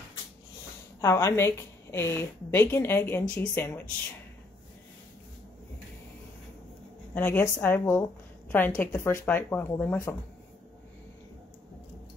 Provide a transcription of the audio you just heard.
How I make a bacon, egg, and cheese sandwich. And I guess I will try and take the first bite while holding my phone.